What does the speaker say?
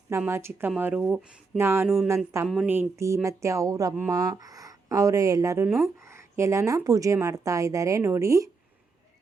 ನಮ್ಮ ಚಿಕ್ಕಮ್ಮರು, ನಾನು, ನನ್ನ ತಮ್ಮನ ಹೆಂಡ್ತಿ ಮತ್ತು ಅವರಮ್ಮ, ಅವರು ಎಲ್ಲರೂ ಎಲ್ಲನ ಪೂಜೆ ಮಾಡ್ತಾ ಇದ್ದಾರೆ ನೋಡಿ.